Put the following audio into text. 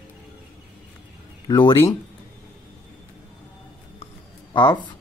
Lowering of